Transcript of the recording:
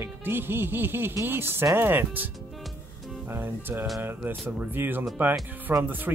Descent. And there's some reviews on the back from the three